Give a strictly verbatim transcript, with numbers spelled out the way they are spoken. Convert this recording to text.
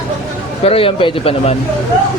Pero yan, pwede pa naman.